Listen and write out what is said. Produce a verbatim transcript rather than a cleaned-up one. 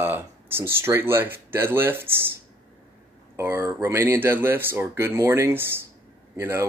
Uh, some straight leg deadlifts or Romanian deadlifts or good mornings, you know.